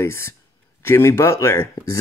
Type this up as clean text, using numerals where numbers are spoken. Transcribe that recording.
Jimmy Butler,